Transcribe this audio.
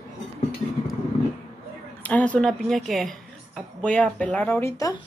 Ah, es una piña que voy a pelar ahorita.